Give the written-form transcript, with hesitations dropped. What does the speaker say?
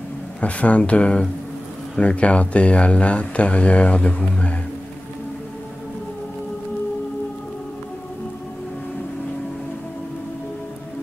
Afin de le garder à l'intérieur de vous-même.